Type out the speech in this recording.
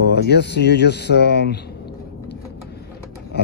I guess you just